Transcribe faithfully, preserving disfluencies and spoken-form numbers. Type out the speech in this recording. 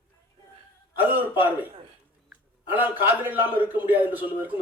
அது ஒரு பார்வை. ஆனால் காதல் இல்லாமல் இருக்க முடியாது என்று சொல்வதற்கும்.